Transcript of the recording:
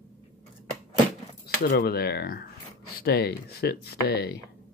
Sit over there. Stay. Sit, stay.